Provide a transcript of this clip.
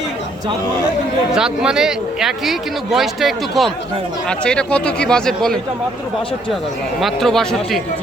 জাত মানে কিন্তু জাত মানে একই, কিন্তু বয়সটা একটু কম। আচ্ছা, এটা কত কি বাজেট বলেন? এটা মাত্র 62,000 ভাই। মাত্র 62।